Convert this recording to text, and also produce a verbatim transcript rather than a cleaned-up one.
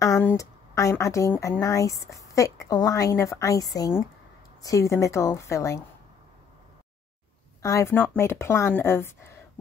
And I'm adding a nice thick line of icing to the middle filling. I've not made a plan of